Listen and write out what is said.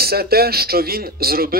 Все те, що він зробив.